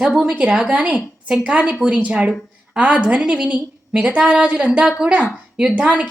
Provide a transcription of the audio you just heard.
యుద్ధభూమికి రాగానే శంఖాన్ని పూరించాడు. ఆ ధ్వనిని విని మిగతా రాజులంతా కూడా యుద్ధానికి.